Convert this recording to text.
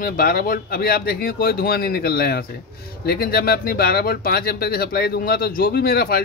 12 volt, अभी आप देखेंगे कोई धुआं नहीं निकल रहा है यहाँ से, लेकिन जब मैं अपनी 12 वोल्ट 5 एम्पियर की सप्लाई दूंगा तो जो भी मेरा फॉल्ट।